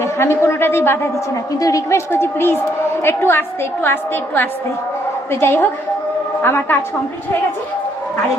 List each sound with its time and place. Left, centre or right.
0.0 s a woman's voice: left
1.5 s a woman's voice: left